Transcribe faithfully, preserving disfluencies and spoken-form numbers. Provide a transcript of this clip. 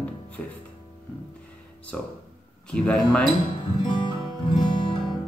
Fifth. So keep that in mind.